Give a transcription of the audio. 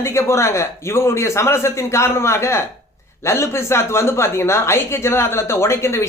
சந்திக்க போறாங்க. இவங்களுடைய சமரசத்தின் காரணமாக லாலு பிரசாத் வந்து பாத்தீங்கன்னா ஐக்கிய ஜனதா தளத்தை உடைக்கின்ற.